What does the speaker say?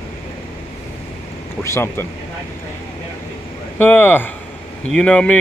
Or something. You know me.